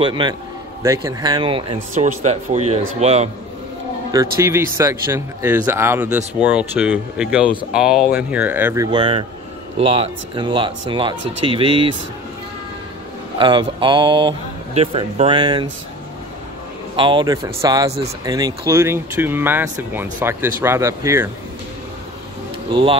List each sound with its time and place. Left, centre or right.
0.0 s speech: centre
4.1 s speech: centre
13.4 s speech: centre
16.9 s speech: centre
22.7 s speech: centre